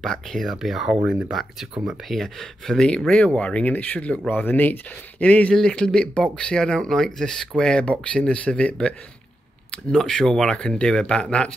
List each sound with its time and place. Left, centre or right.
0.0 s speech: centre
0.5 s speech: centre
2.6 s speech: centre
4.3 s speech: left
5.2 s speech: left
5.8 s speech: centre
9.9 s speech: centre
10.5 s speech: centre